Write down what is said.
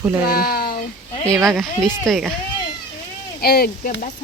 फुलं. हे बघा, दिसतोय का? ए.